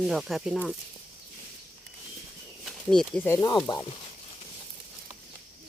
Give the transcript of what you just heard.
ดอกค่ะพี่น้อง มีดอยู่ใส่นอบาด